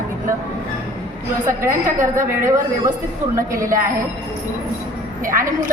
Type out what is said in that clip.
सांगितलं. सगळ्यांच्या गरजा वेळेवर व्यवस्थित पूर्ण केलेल्या आहेत आणि मुलं.